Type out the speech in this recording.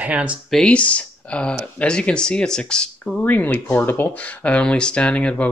Enhanced base. As you can see, it's extremely portable, only standing at about